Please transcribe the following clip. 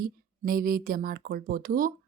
ನೈವೇದ್ಯ ಮಾಡ್ಕೊಳ್ಬೋದು.